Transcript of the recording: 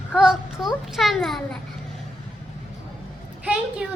हो, खूप छान झालं. Thank you.